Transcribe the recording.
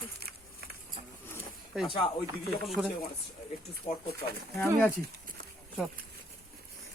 আচ্ছা, ওই দিদি যখন উঠছে, একটু স্পট করতে হবে। হ্যাঁ, আমি আছি, চল।